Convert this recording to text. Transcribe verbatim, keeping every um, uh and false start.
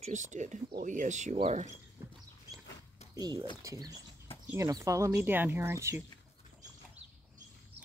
Interested. Oh, yes, you are. What are you up to? You're gonna follow me down here, aren't you?